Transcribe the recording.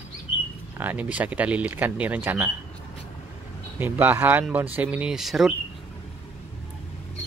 Nah, ini bisa kita lilitkan, ini rencana. Ini bahan bonsai mini serut.